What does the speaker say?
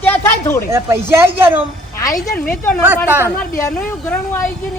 ત્યાં થાય થોડી. એટલે પૈસા આવી ગયા ને આમ. આઈ જાય ને, મેં તો ના પાડી. બસ તાણ. તમારે બેનું ઉઘરાણું આવી ગયું.